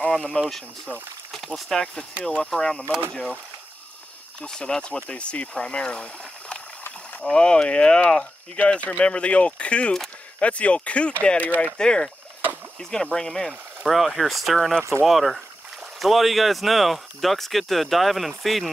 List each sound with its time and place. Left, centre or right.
0.3 s speech: left
4.4 s speech: left
7.2 s speech: left
11.8 s speech: left
13.5 s speech: centre